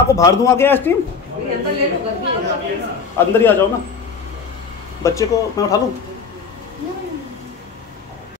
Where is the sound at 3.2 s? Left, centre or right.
Centre.